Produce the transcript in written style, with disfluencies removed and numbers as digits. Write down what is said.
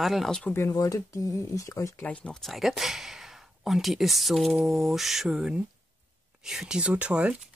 Nadeln ausprobieren wollte, die ich euch gleich noch zeige. Und die ist so schön. Ich finde die so toll.